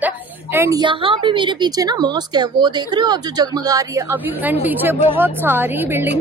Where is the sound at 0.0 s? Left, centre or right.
Centre.